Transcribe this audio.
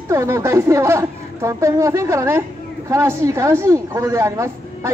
党の外政はトントン見ませんからね。悲しい悲しいことであります。はい。